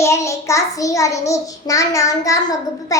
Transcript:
பெயர் லேகா ஸ்ரீஹரிணி. நான் 4ஆம் வகுப்பு.